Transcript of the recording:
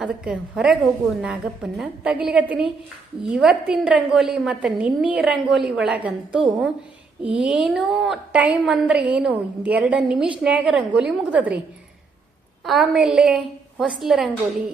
ಅದಕ್ಕೆ ಹೊರಗೆ ಹೋಗು ನಾಗಪ್ಪನ ತಗಿಲಿಗತ್ತೀನಿ. ಇವತ್ತಿನ ರಂಗೋಲಿ ಮತ್ತು ನಿನ್ನೆ ರಂಗೋಲಿ ಒಳಗಂತೂ ಏನೂ ಟೈಮ್ ಅಂದ್ರೆ ಏನು, 2 ನಿಮಿಷನ್ಯಾಗ ರಂಗೋಲಿ ಮುಗ್ದದ್ರಿ. ಆಮೇಲೆ ಹೊಸ್ಲು ರಂಗೋಲಿ.